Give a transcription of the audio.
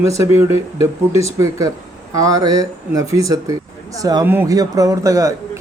നിയമസഭയുടെ deputy speaker RA Nafeesath, സാമൂഹിക പ്രവർത്തക.